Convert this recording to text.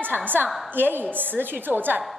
场上也以词去作战。